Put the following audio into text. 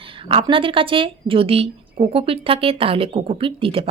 আপনাদের কাছে যদি কোকোপিট থাকে তাহলে কোকোপিট দিতে পারেন।